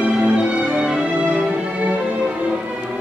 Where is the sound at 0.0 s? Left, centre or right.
Centre.